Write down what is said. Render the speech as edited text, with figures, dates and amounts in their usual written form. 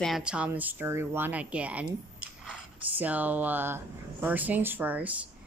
Thomas 31 again. So, first things first.